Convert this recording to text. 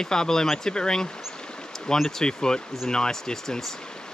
Far below my tippet ring, 1 to 2 foot is a nice distance.